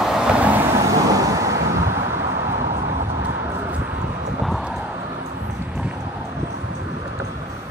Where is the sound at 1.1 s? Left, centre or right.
Right.